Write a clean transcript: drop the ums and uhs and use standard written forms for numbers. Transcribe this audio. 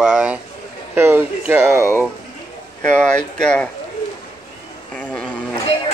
Here we go. Here I go.